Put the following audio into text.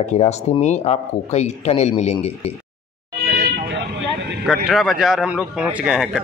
के रास्ते में आपको कई टनल मिलेंगे। कटरा बाजार हम लोग पहुंच गए हैं।